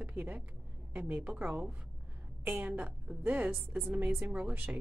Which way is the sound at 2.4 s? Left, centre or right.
Right.